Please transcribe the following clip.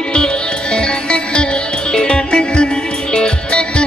(no speech)